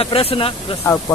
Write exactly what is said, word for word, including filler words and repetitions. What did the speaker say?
प्रश्न। ଆଉ।